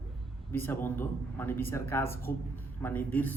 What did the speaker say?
Visa বন্ধ, মানে ভিসার কাজ খুব মানে ধীর।